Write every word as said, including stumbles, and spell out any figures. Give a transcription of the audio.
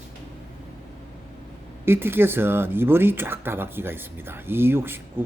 이 티켓은 이 번이 쫙 다 바퀴가 있습니다. 이, 육, 십구.